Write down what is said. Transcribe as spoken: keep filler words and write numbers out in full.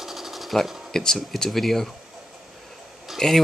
Like, it's a, it's a video. Anyway.